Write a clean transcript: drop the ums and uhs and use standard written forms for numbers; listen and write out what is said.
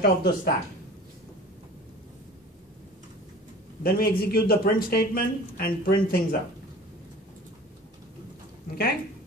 Of the stack. Then we execute the print statement and print things out. Okay?